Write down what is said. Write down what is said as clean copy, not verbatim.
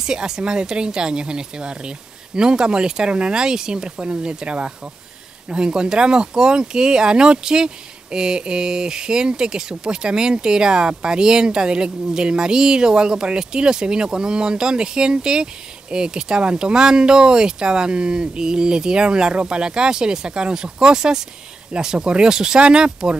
Hace más de 30 años en este barrio. Nunca molestaron a nadie y siempre fueron de trabajo. Nos encontramos con que anoche gente que supuestamente era parienta del marido o algo por el estilo, se vino con un montón de gente que estaban tomando, y le tiraron la ropa a la calle, le sacaron sus cosas, la socorrió Susana por